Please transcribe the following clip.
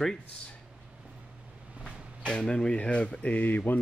Streets. And then we have a 1